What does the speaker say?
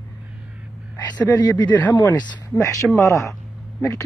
حسبها لي بدرهم ونصف، ما حشم ما راها. ما قلت.